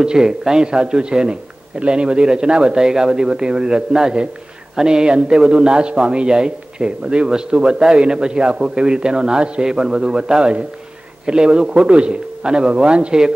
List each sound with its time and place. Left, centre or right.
0.0 s a man's voice: centre